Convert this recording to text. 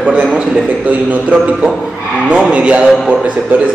Recordemos el efecto inotrópico no mediado por receptores